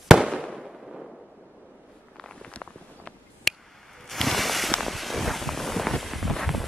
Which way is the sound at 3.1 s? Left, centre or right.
Left.